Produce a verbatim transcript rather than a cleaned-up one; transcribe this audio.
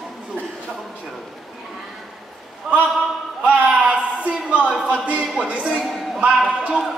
Dù cho ông trời. Vâng, và xin mời phần thi của thí sinh Mạc Trung.